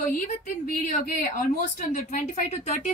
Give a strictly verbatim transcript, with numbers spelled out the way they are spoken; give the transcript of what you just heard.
ಇವತ್ತಿನ ವಿಡಿಯೋಗೆ ಆಲ್ಮೋಸ್ಟ್ ಒಂದು twenty five to thirty.